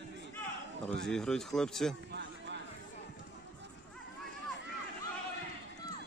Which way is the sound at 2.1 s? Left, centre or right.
Right.